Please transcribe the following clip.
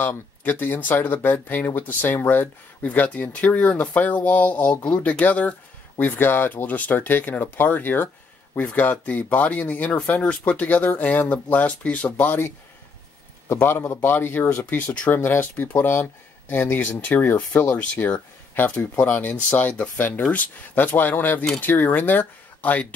Get the inside of the bed painted with the same red. We've got the interior and the firewall all glued together. We've got, we'll just start taking it apart here. We've got the body and the inner fenders put together and the last piece of body. The bottom of the body here is a piece of trim that has to be put on, and these interior fillers here have to be put on inside the fenders. That's why I don't have the interior in there. I